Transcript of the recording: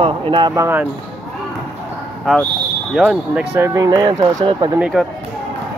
Inaabangan. Out. Yon, next serving na yun. So, sunod pag umikot.